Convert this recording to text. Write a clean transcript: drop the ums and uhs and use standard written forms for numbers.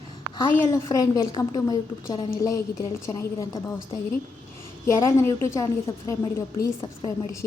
Hi hello friend, welcome to my YouTube channel. ಎಲ್ಲ ಹೇಗಿದ್ದೀರ? ಎಲ್ಲ ಚೆನ್ನಾಗಿದ್ದೀರಾ ಅಂತ ಭಾವಿಸ್ತಾ ಇದ್ದೀನಿ. ಯಾರ್ಯಾರು ನನ್ನ ಯೂಟ್ಯೂಬ್ ಚಾನಲ್ಗೆ ಸಬ್ಸ್ಕ್ರೈಬ್ ಮಾಡಿಲ್ಲ, ಪ್ಲೀಸ್ ಸಬ್ಸ್ಕ್ರೈಬ್ ಮಾಡಿ.